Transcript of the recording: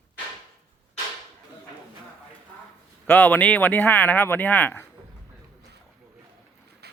ก็วันนี้วันที่5นะครับ วันที่5